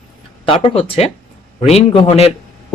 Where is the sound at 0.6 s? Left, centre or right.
Left.